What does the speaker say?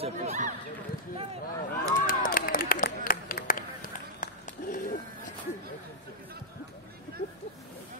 Се пусна.